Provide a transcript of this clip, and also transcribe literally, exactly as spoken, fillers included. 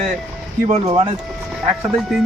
কি বলবো, মানে একসাথেই তিন।